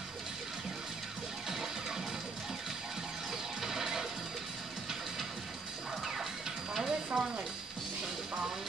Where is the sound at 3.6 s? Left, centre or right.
Centre.